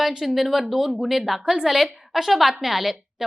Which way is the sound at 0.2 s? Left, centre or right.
Centre.